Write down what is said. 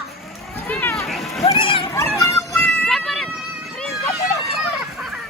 जा परत. प्रिन्स, जा पुढं, जा पुढं.